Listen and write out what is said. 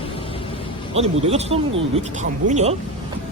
아니, 뭐 내가 쳐다보는 거 왜 이렇게 다 안 보이냐?